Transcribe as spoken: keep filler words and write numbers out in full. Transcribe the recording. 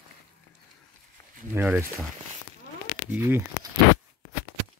Mirad esta. Y...